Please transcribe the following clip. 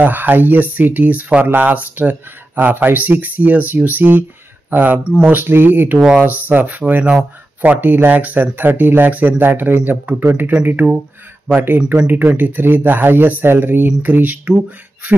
Highest cities for last 5-6 years. You see, mostly it was 40 lakhs and 30 lakhs in that range up to 2022, but in 2023 the highest salary increased to